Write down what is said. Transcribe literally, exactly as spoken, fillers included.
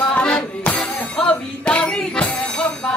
Chválili, jeho vítali, jeho.